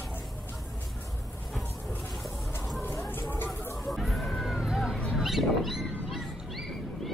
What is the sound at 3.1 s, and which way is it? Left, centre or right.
Music, left.